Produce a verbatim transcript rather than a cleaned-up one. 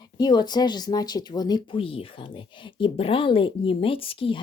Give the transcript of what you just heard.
І оце ж, значить, вони поїхали і брали німецький.